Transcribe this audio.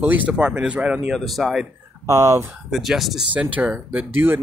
Police department is right on the other side of the Justice Center, the due